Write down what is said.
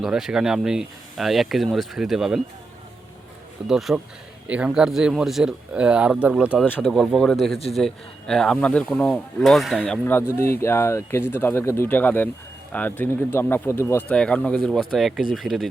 ধরে, সেখানে আপনি 1 কেজি মরিচ ফ্রিতে পাবেন। তো দর্শক, এখানকার যে মরিচের আড়তদারগুলো তাদের সাথে গল্প করে দেখেছি যে আপনাদের কোনো লস নাই। আপনারা যদি কেজিতে তাদেরকে 2 টাকা দেন, আর তিনি কিন্তু আপনার প্রতি বস্তায় 51 কেজির বস্তায় 1 কেজি ফিরে দিচ্ছেন।